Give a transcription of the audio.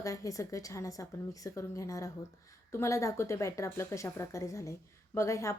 बघा, हे सगळं छान असं आपण मिक्स करून घेणार आहोत. तुम्हाला दाखवते बॅटर आपलं कशा प्रकारे झालं आहे. बघा, ह्या.